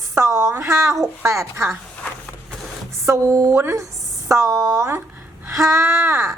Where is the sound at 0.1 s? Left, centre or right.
Right.